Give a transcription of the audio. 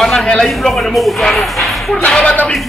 Hela e dula gone mo Botswana gore le ga batla go.